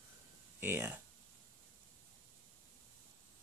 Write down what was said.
Yeah.